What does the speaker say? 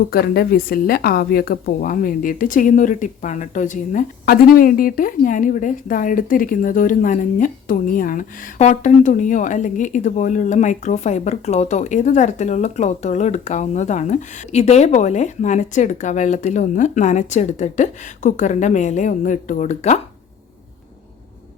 കുക്കറിന്റെ വിസിലിൽ ആവിയൊക്കെ പോകാൻ വേണ്ടിയിട്ട് ചെയ്യുന്ന ഒരു ടിപ്പാണ് കേട്ടോ ചെയ്യുന്നത്. അതിന് വേണ്ടിയിട്ട് ഞാനിവിടെ എടുത്തിരിക്കുന്നത് ഒരു നനഞ്ഞ തുണിയാണ്. കോട്ടൺ തുണിയോ അല്ലെങ്കിൽ ഇതുപോലുള്ള മൈക്രോ ഫൈബർ ക്ലോത്തോ ഏത് തരത്തിലുള്ള ക്ലോത്തുകളോ എടുക്കാവുന്നതാണ്. ഇതേപോലെ നനച്ചെടുക്കുക, വെള്ളത്തിലൊന്ന് നനച്ചെടുത്തിട്ട് കുക്കറിന്റെ മേലെ ഒന്ന് ഇട്ട് കൊടുക്കുക.